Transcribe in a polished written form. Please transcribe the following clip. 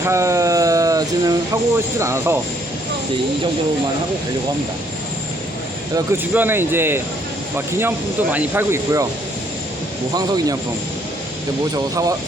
하지는 하고 싶진 않아서 이제 이 정도로만 하고 가려고 합니다. 그래서 그 주변에 이제 막 기념품도 많이 팔고 있고요. 뭐 황소 기념품. 이제 뭐 저거.